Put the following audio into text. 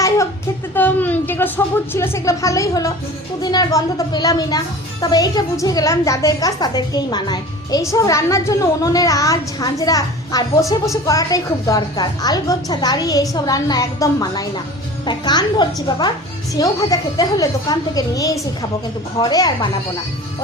যাই হোক, খেতে তো যেগুলো সবুজ ছিল সেগুলো ভালোই হলো, পুদিনার গন্ধ তো পেলামই না। তবে এইটা বুঝে গেলাম যাদের কাজ তাদেরকেই মানায়। এইসব রান্নার জন্য উনুনের আঁচ, ঝাঁঝরা আর বসে বসে করাটাই খুব দরকার। আলগোচ্ছা দাঁড়িয়ে এইসব রান্না একদম মানায় না। তাই কান ধরছি বাবা, সেও ভাজা খেতে হলে দোকান থেকে নিয়ে এসে খাবো, কিন্তু ঘরে আর বানাবো না।